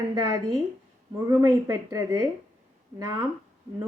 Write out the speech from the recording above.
அந்தாதி முழுமை பெற்றது. நாம்.